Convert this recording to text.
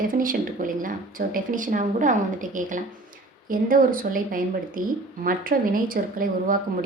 Definition இருக்கும் இல்லைங்களா? So டெஃபினிஷனாகவும் கூட அவங்க வந்துட்டு கேட்கலாம். எந்த ஒரு சொல்லை பயன்படுத்தி மற்ற வினை சொற்களை உருவாக்க முடியும்.